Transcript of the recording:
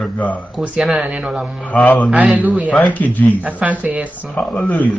Of God. Kuhusiana na neno la Mungu. Hallelujah. Haleluya. Thank you, Jesus. Asante Yesu. Hallelujah.